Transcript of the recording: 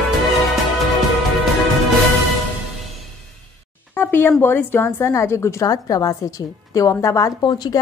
PM Boris Johnson આજે ગુજરાત પ્રવાસે છે. તેઓ અમદાવાદ પહોંચી ગયા.